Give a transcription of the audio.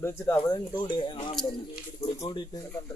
വെച്ചിട്ട് അവിടെ ഇങ്ങോട്ട് ഓടി, ഞങ്ങളാണ്ടെന്ന് ഇവിടെ ഓടിയിട്ട്.